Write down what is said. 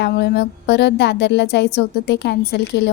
त्यामुळे मग परत दादरला जायचं होतं, ते कॅन्सल केलं.